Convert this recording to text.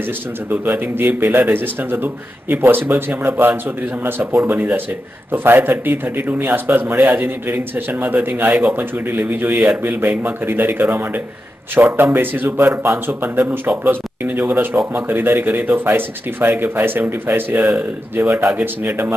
Resistance હતું, તો I think જે પહેલા રેઝિસ્ટન્સ હતું એ પોસિબલ છે હમણાં 530 હમણાં સપોર્ટ બની જશે. તો 530, 32ની આસપાસ મળે આજની ટ્રેડિંગ સેશનમાં, તો I think આ એક ઓપોર્ચ્યુનિટી લેવી જોઈએ આરબીએલ બેંકમાં ખરીદારી કરવા માટે. Short term basis ઉપર 515નું સ્ટોપ લોસ મૂકીને જો અગર સ્ટોકમાં ખરીદારી કરીએ તો 565 કે 575 જેવા ટાર્ગેટ્સ નિયર ટર્મમાં.